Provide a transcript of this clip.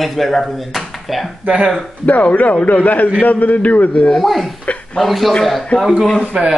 Wayne's a better rapper than Fab. That has No, that has nothing to do with it. Wayne. I'm going Fab. I'm going Fab.